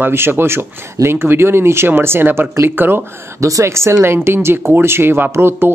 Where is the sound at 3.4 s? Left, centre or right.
Right.